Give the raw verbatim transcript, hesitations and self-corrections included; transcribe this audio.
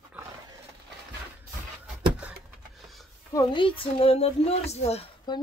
Вон, видите, надмерзла.